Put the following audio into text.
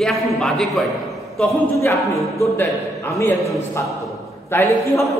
এখন বাজে কয়টা, তখন যদি আপনি উত্তর দেন আমি একজন ছাত্র, তাহলে কি হবে?